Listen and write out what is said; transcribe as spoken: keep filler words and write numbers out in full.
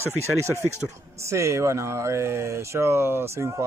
Se oficializa el fixture. Sí, bueno, eh, yo soy un jugador.